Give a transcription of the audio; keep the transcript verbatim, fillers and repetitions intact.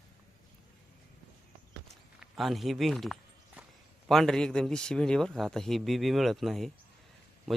आणि ही भेंडी पांढरी एकदम देशी भेंडी बरं का. आता ही बी बी मिळत नाही. म्हणजे.